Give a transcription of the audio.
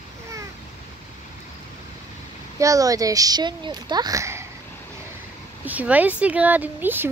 Ja, Leute, schönen guten Tag. Ich weiß hier gerade nicht,